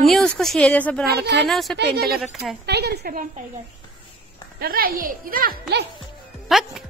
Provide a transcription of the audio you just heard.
नहीं, उसको शेर जैसा बना रखा है ना, उसे पेंट कर रखा है। टाइगर, इसका नाम टाइगर। डर रहा है ये, इधर आ, ले। हट।